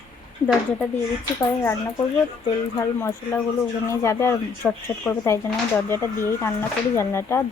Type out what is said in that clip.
দরজাটা দিয়ে দিচ্ছি, কারণ রান্না করবো, তেল ঝাল মশলাগুলো উড়ে নিয়ে যাবে আর চটচট করবে, তাই জন্য আমি দরজাটা দিয়েই রান্না করি, জানলাটা।